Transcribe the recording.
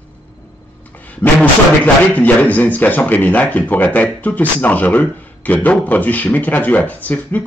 Mais Mousseau a déclaré qu'il y avait des indications préliminaires qu'il pourrait être tout aussi dangereux que d'autres produits chimiques radioactifs plus